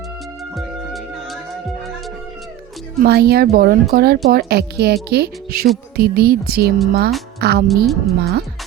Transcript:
মাইয়ার বরণ করার পর একে একে সুপ্তিদি, জেম্মা, আমি, মা।